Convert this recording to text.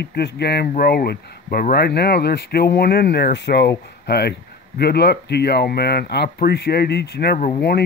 This game rolling. But right now, there's still one in there. So, hey, good luck to y'all, man. I appreciate each and every one of